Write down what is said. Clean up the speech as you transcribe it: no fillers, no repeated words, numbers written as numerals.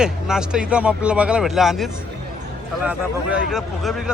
नाश्ता इथं आपल्याला बघायला भेटला आधीच. चला, आता बघूया इकडे फुगं बिगं.